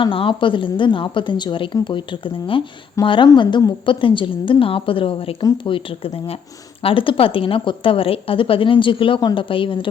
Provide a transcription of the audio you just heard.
40லேருந்து 45 வரைக்கும் போயிட்டுருக்குதுங்க. மரம் வந்து 35லேருந்து 40 ரூபா வரைக்கும் போயிட்டுருக்குதுங்க. அடுத்து பார்த்தீங்கன்னா கொத்தவரை, அது 15 கிலோ கொண்ட பை வந்துட்டு.